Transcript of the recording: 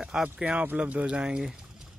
आपके यहाँ उपलब्ध हो जाएंगे।